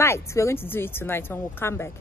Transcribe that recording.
We're going to do it tonight when we come back.